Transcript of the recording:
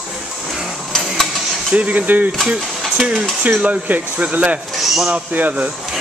See if you can do two low kicks with the left, one after the other.